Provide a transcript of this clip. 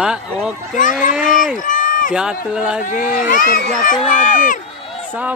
Oke, jatuh lagi, terjatuh lagi.